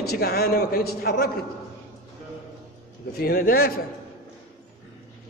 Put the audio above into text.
جعانة ما كانتش اتحركت. يبقى في هنا دافع.